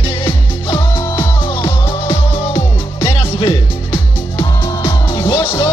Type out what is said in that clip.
Teraz wy. I głośno.